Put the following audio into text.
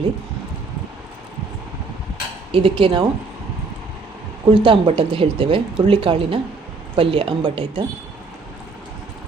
ಇದಕ್ಕೆ ನಾವು ಕುಳ್ತ ಅಂಬಟ್ಟು ಅಂತ ಹೇಳ್ತೇವೆ, ಹುರುಳಿಕಾಳಿನ ಪಲ್ಯ ಅಂಬಟ್ಟು ಆಯಿತಾ.